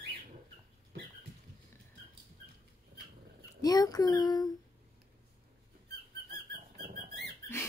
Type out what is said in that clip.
レオくん。